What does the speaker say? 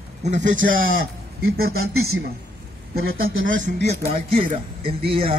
Una fecha importantísima, por lo tanto no es un día cualquiera, el día.